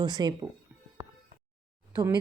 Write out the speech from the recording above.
యోసేపు.